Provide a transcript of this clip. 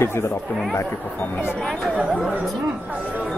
Gives you that optimum battery performance.